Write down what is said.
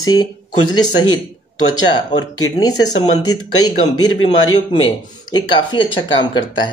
खुजली सहित त्वचा और किडनी से संबंधित कई गंभीर बीमारियों में ये काफ़ी अच्छा काम करता है।